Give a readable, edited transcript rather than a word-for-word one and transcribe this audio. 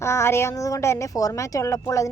അറിയാവുന്നത് കൊണ്ട് തന്നെ ഫോർമാറ്റ് ഉള്ളപ്പോൾ അതിന്.